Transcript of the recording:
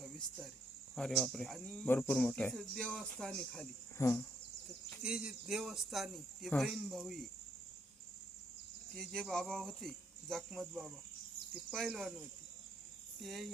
विस्तार आहे. अरे बापरे. आणि भरपूर मोठं आहे. तिथं देवस्थान आहे खाली. तर ते जे देवस्थान आहे ते बहीण भाऊ आहे. ते जे बाबा होते जाखमत बाबा, ते पैलवान होते ते.